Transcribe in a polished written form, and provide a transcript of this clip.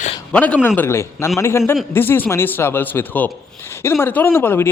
வணக்கம் நண்பர்களே, நான் Manikandan. This is Mani's travels with hope. இது மாதிரி தொடர்ந்து பல வீடியோ.